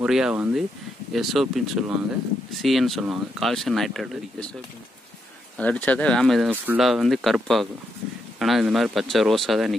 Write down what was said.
முறையாக வந்து எஸ்ஓபின்னு சொல்லுவாங்க, சிஎன்னு சொல்லுவாங்க, calcium nitrate SOP. அதை அடித்தா தான் வேம இது ஃபுல்லாக வந்து கருப்பாகும். ஆனால் இந்த மாதிரி பச்சை ரோஸாக தான் நிற்கும்.